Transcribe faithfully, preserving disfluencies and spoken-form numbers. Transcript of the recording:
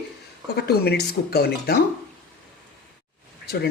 ఒక two minutes cook అవనిద్దాం. చూడండి.